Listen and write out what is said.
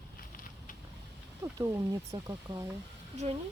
Тут умница какая. Джонни.